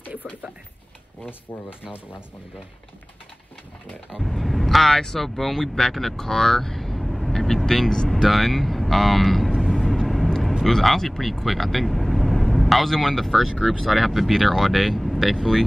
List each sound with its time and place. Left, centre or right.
0.1 s speech: right
4.2 s speech: centre
4.9 s speech: centre
9.6 s vehicle: centre
10.7 s speech: centre